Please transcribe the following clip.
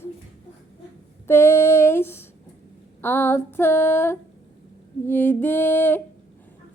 5, 6, 7.